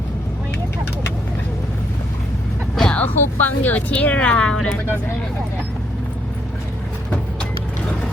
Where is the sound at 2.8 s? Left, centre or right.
Centre.